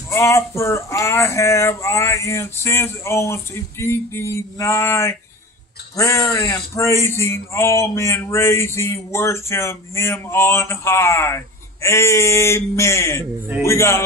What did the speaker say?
Offer I have I incense on C D 9. Prayer and praising, all men raising, worship him on high. Amen. We got.